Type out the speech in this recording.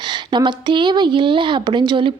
நம்ம தேவையில்லை அப்படின்னு சொல்லி.